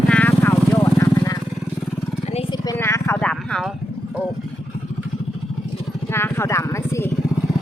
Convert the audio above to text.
นาข้าวหยอดเอาหั้นนะ อันนี้สิเป็นนาข้าวดำเฮา โอ้ นาข้าวดำมันสิ